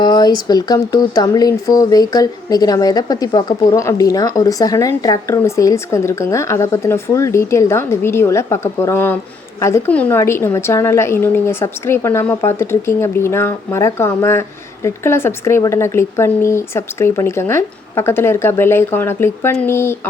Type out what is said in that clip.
Guys, welcome to Tamil Info Vehicle. இன்றைக்கி நம்ம எதை பற்றி பார்க்க போகிறோம் அப்படின்னா, ஒரு second hand tractor ஒன்று சேல்ஸ்க்கு வந்திருக்குங்க. அதை பற்றின ஃபுல் டீட்டெயில் தான் இந்த வீடியோவில் பார்க்க போகிறோம். அதுக்கு முன்னாடி நம்ம சேனலை இன்னும் நீங்கள் சப்ஸ்கிரைப் பண்ணாமல் பார்த்துட்ருக்கீங்க அப்படின்னா மறக்காமல் red colour subscribe பட்டனை கிளிக் பண்ணி சப்ஸ்கிரைப் பண்ணிக்கோங்க. பக்கத்தில் இருக்க பெல் ஐக்கானை கிளிக் பண்ணி.